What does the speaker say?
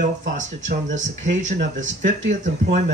Bill Fostich on this occasion of his 50th employment